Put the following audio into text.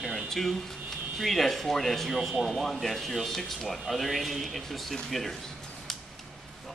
Parent 2, 3-4-041-061. Are there any interested bidders?